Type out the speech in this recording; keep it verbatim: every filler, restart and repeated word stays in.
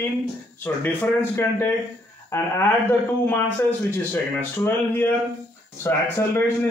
So difference you can take and add the two masses, which is taken as twelve here. So acceleration